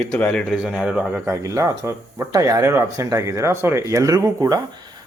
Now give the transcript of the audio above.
With valid reason ಯಾರ್ಯಾರು ಆಗೋಕ್ಕಾಗಿಲ್ಲ ಅಥವಾ ಒಟ್ಟ ಯಾರ್ಯಾರು ಅಬ್ಸೆಂಟ್ ಆಗಿದ್ದೀರಾ, ಸೊ ಎಲ್ರಿಗೂ ಕೂಡ.